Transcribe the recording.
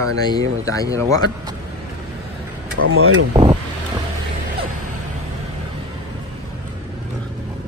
Này mà chạy như là quá ít, quá mới luôn.